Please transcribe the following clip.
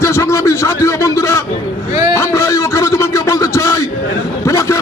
সংগ্রামী সাথী ও বন্ধুরা, আমরা এই ওয়াকারুজ্জামানকে বলতে চাই, তোমাকে।